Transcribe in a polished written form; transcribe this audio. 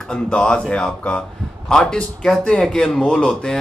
अंदाज है आपका। आर्टिस्ट कहते हैं कि अनमोल होते हैं।